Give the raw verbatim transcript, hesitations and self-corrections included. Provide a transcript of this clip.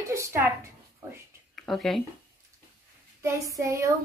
To start first. Okay. They say, oh.